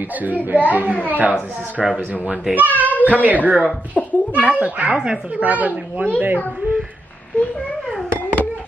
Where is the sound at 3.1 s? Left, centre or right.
Right.